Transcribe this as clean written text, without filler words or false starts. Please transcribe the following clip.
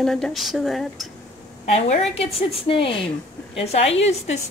And a dash of that. And where it gets its name is I use this